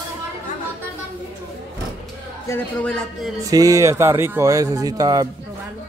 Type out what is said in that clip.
Ya le probé el Sí, está rico ese, sí está.